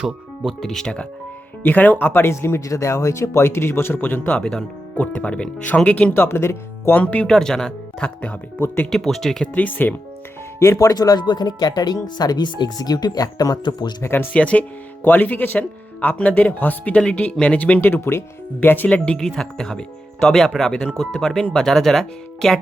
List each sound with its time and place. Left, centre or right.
0.6 s speech: centre
1.6 s speech: left
4.3 s speech: centre
6.1 s speech: left
6.9 s speech: left
7.3 s speech: centre; by 8.9 s left
8.9 s speech: centre
9.6 s speech: left
10.6 s speech: left
10.8 s speech: left
14.0 s speech: left
14.3 s speech: centre
17.7 s speech: left
18.9 s speech: centre